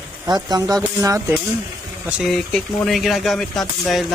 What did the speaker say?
At ang gagawin natin, kasi cake muna yung ginagamit natin dahil